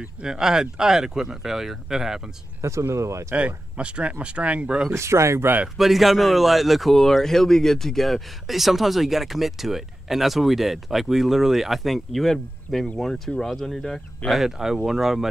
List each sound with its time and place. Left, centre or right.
0.2 s speech: centre
2.9 s speech: right
3.3 s speech: right
4.9 s speech: right
5.8 s a man's voice: centre
14.3 s speech: centre